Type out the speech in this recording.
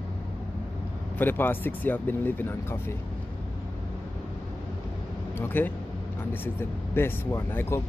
For the past 6 years, I've been living on coffee. Okay? And this is the best one. I come.